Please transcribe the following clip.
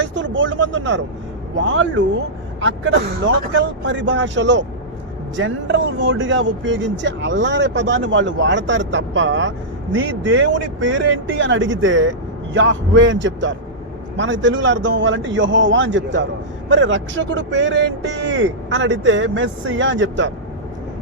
క్రైస్తవులు బోల్డ్ మంది ఉన్నారు. వాళ్ళు అక్కడ లోకల్ పరిభాషలో జనరల్ వర్డ్గా ఉపయోగించి అల్లా అనే పదాన్ని వాళ్ళు వాడతారు తప్ప, నీ దేవుని పేరేంటి అని అడిగితే యాహ్వే అని చెప్తారు. మనకు తెలుగులో అర్థం అవ్వాలంటే యెహోవా అని చెప్తారు. మరి రక్షకుడు పేరేంటి అని అడిగితే మెస్సియా అని చెప్తారు.